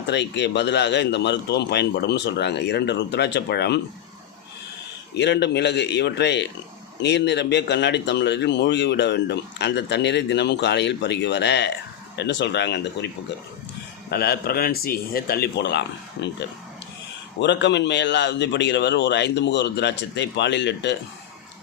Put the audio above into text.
மாத்திரைக்கு பதிலாக இந்த மருத்துவம் பயன்படும்னு சொல்கிறாங்க. 2 ருத்ராட்ச பழம், 2 மிளகு இவற்றை நீர் நிரம்பிய கண்ணாடி தம்ளரில் மூழ்கிவிட வேண்டும். அந்த தண்ணீரை தினமும் காலையில் பருகி வர என்ன சொல்கிறாங்க அந்த குறிப்புக்கு. அதாவது ப்ரெக்னன்சியை தள்ளி போடலாம். உறக்கமின்மையெல்லாம் அவதிப்படுகிறவர் ஒரு 5 முக ருத்ராட்சத்தை பாலில் இட்டு.